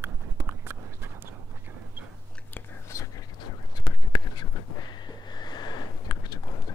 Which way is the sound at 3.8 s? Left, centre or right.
Left.